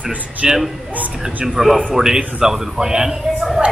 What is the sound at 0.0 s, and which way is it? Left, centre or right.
Speech, right.